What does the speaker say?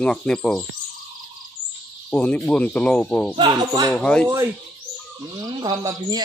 ងអស់គ្នាពោពោះនេះ4គីឡូពោ4គីឡូហើយ ខំមកភ្ញា។